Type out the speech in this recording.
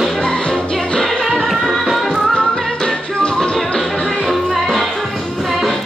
You treat me like I promised to you. Treat me, treat me.